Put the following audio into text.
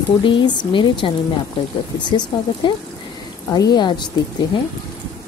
Foodies, मेरे channel में आपका एक बार फिर से स्वागत है। आइए आज देखते हैं।